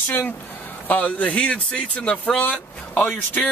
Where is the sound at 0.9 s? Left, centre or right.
Left.